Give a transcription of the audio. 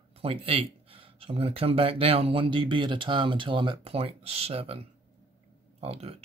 0.8. So I'm going to come back down 1 dB at a time until I'm at 0.7. I'll do it.